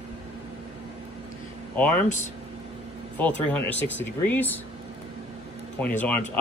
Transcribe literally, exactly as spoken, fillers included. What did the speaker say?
Arms, full three hundred sixty degrees. Point his arms up.